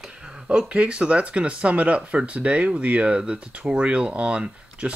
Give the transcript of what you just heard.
Okay, so that's going to sum it up for today with the tutorial on just